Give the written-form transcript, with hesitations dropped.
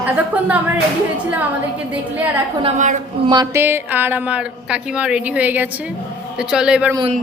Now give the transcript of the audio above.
এতক্ষণ তো আমরা রেডি হয়েছিলাম আমাদেরকে দেখলে, আর এখন আমার মাতে আর আমার কাকিমা রেডি হয়ে গেছে। তো চলো এবার।